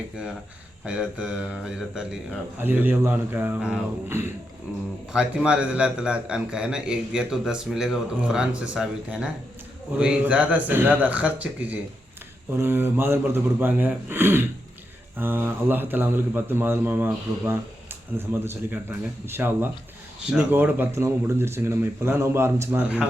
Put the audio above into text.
हजरत अली। அலி அலி அல்லாஹ்। फातिमा रज़ी अल्लाह तआला अन्हा का है ना, एक दिया तो 10 मिलेगा, वो तो कुरान से साबित है ना। वही ज़्यादा से ज़्यादा खर्च कीजिए। ஒரு மாதுளம்பழத்தை கொடுப்பாங்க. அல்லாஹ் அவங்களுக்கு 10 மாதுளம்பழமாக கொடுப்பான். அந்த சம்பவத்தை சொல்லி காட்டுறாங்க. இன்ஷா அல்லாஹ் இன்னைக்கோட 10 நோம்பு முடிஞ்சிருச்சுங்க. நம்ம இப்போ தான் நோம்பு ஆரம்பிச்ச மாதிரி.